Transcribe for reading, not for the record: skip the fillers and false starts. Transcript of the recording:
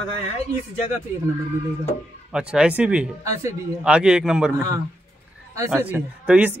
लगाए हैं, इस जगह पे एक नंबर मिलेगा। अच्छा, ऐसे भी है? ऐसे भी है। आगे एक नंबर में है। हाँ, ऐसे भी है। तो इस।